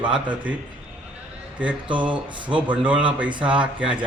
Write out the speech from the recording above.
વાત હતી કે એક તો સ્વભંડોળના પૈસા ક્યાં જાય.